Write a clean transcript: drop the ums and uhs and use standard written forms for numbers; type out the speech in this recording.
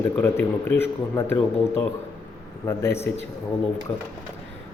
Декоративну кришку на трьох болтах на 10 головка.